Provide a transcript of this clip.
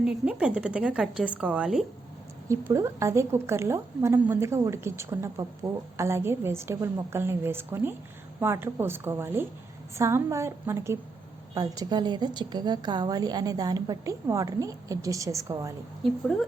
అన్నిటిని పెద్ద పెద్దగా కట్ చేసుకోవాలి. ఇప్పుడు అదే కుక్కర్లో మనం ముందుగా ఉడికించుకున్న పప్పు అలాగే వెజిటేబుల్ ముక్కల్ని వేసుకొని వాటర్ పోసుకోవాలి. సాంబార్ మనకి పల్చగా లేదా చిక్కగా కావాలి అనే దాన్ని బట్టి వాటర్ని అడ్జస్ట్ చేసుకోవాలి. ఇప్పుడు